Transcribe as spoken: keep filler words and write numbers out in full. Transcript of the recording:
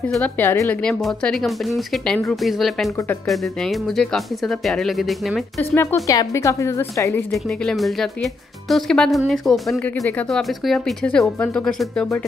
ज़्यादा प्यारे लग रहे हैं। बहुत सारी कंपनीज के टेन रुपीज़ वाले पेन को टक्कर देते हैं, ये मुझे काफ़ी ज़्यादा प्यारे लगे देखने में। तो इसमें आपको कैप भी काफ़ी ज़्यादा स्टाइलिश देखने के लिए मिल जाती है। तो उसके बाद हमने इसको ओपन करके देखा तो आप इसको यहाँ पीछे से ओपन तो कर सकते हो, बट।